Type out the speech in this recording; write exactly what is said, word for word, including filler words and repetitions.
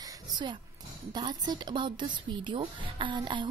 So yeah, that's it about this video, and I hope.